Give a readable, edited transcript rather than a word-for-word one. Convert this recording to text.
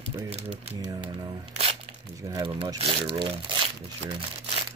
Rated rookie, I don't know. He's going to have a much bigger role this year.